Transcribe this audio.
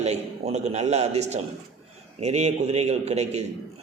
உனக்கு நல்ல அதிர்ஷ்டம், நிறைய குதிரைகள் கிடைக்கும்.